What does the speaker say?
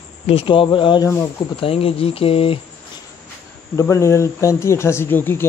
दोस्तों, अब आज हम आपको बताएंगे जी कि डबल नीडल 3588 चौकी के।